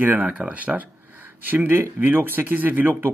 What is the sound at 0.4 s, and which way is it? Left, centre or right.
Speech, right.